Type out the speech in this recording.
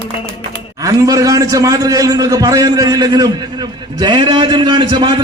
അൻവർ കാണിച്ച മാതൃകയിൽ നിങ്ങൾക്ക് പറയാൻ കഴിയില്ലെങ്കിലും ജയരാജൻ കാണിച്ച മാതൃക.